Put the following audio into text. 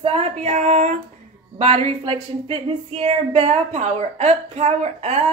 What's up, y'all? Body Reflection Fitness here. Bell, power up, power up.